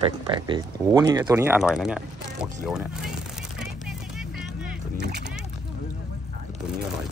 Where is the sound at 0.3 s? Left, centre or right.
Centre.